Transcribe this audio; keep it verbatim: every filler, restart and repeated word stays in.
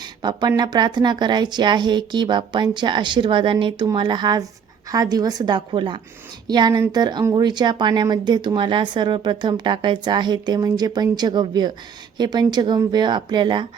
बाप्पांना प्रार्थना करायची आहे की बाप्पांच्या आशीर्वादाने तुम्हाला हा हा दिवस दाखवला. यानंतर अंघोळीच्या पाण्यामध्ये तुम्हाला सर्वप्रथम टाकायचं आहे ते म्हणजे पंचगव्य. हे पंचगव्य आपल्याला.